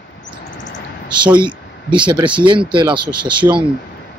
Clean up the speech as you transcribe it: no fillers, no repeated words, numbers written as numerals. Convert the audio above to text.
Soy vicepresidente de la Asociación